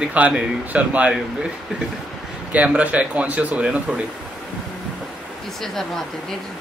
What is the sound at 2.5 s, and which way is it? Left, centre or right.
Speech, right.